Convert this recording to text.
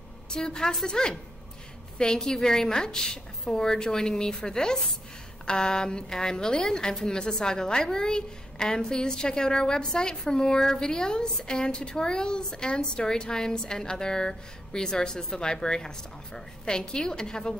To pass the time. Thank you very much for joining me for this. I'm Lillian. I'm from the Mississauga Library, and please check out our website for more videos and tutorials and story times and other resources the library has to offer. Thank you, and have a